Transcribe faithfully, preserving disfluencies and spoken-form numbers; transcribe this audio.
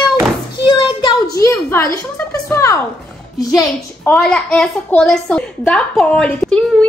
Deus, que legal, diva! Deixa eu mostrar pro pessoal. Gente, olha essa coleção da Polly. Tem